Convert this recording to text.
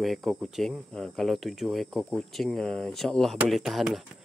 Ekor kucing. Kalau 7 ekor kucing, insyaAllah boleh tahan lah.